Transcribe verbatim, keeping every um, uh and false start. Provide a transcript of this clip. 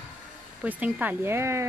Depois tem talher.